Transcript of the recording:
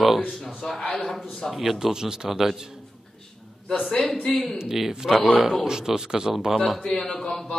Я должен страдать. И второе, что сказал Брахма.